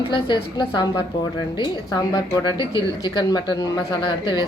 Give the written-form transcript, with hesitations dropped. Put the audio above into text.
ఇంట్లో చేసుకున్న సాంబార్ పౌడర్ అండి. సాంబార్ పౌడర్ అంటే చికెన్ మటన్ మసాలా అంతా.